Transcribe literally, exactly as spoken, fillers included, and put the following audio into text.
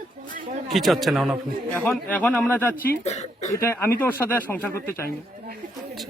কি চাচ্ছেন এখন আপনি? এখন এখন আমরা চাচ্ছি এটা, আমি তো ওর সাথে আর সংসার করতে চাই না।